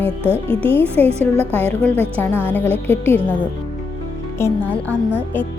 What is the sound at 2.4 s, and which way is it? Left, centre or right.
Speech, centre.